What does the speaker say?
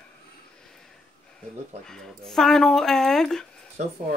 It looked like a yellow belly. Final egg. So far.